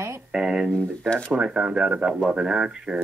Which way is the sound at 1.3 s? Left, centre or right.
Centre.